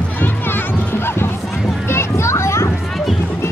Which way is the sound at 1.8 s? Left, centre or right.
Left.